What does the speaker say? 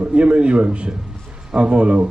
Nie myliłem się, a wolał.